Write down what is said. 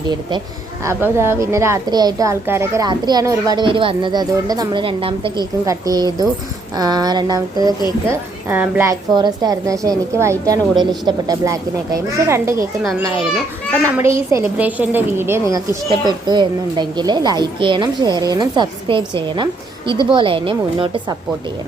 എടുത്തത്. അപ്പോൾ ഇതാ പിന്നെ രാത്രിയായിട്ട് ആൾക്കാരൊക്കെ, രാത്രിയാണ് ഒരുപാട് പേര് വന്നത്. അതുകൊണ്ട് നമ്മൾ രണ്ടാമത്തെ കേക്കും കട്ട് ചെയ്തു. രണ്ടാമത്തെ cake black forest ആയിരുന്നു. പക്ഷേ എനിക്ക് വൈറ്റാണ് കൂടുതൽ ഇഷ്ടപ്പെട്ടത് ബ്ലാക്കിനേക്കാളും. പക്ഷേ രണ്ട് കേക്ക് നന്നായിരുന്നു. അപ്പം നമ്മുടെ ഈ സെലിബ്രേഷന്റെ വീഡിയോ നിങ്ങൾക്ക് ഇഷ്ടപ്പെട്ടു എന്നുണ്ടെങ്കിൽ ലൈക്ക് ചെയ്യണം, ഷെയർ ചെയ്യണം, സബ്സ്ക്രൈബ് ചെയ്യണം. ഇതുപോലെ തന്നെ മുന്നോട്ട് സപ്പോർട്ട് ചെയ്യണം.